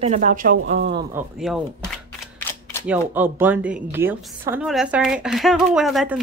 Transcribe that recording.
About your abundant gifts. I know that's right. Well, let them.